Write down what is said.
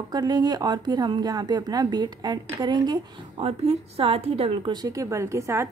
कर लेंगे और फिर हम यहाँ पे अपना बीट ऐड करेंगे और फिर साथ ही डबल क्रोशे के बल के साथ।